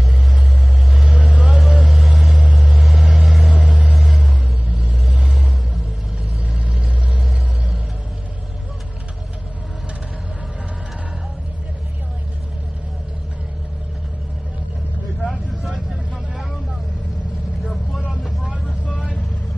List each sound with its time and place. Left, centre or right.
0.9 s vehicle: centre
4.6 s vehicle: right